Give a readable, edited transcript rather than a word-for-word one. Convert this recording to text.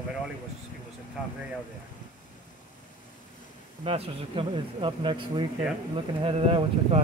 Overall, it was a tough day out there. The Masters is up next week. Yeah. Looking ahead of that, what's your thoughts?